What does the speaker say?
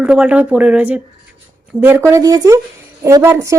উল্টো পাল্টা হয়ে পড়ে রয়েছে, বের করে দিয়েছি। এবার সে।